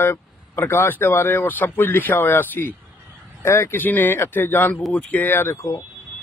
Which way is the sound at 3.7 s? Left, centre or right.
Left.